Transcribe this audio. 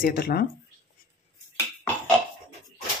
சேர்த்துடலாம்.